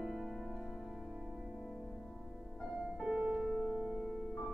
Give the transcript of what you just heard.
(no speech)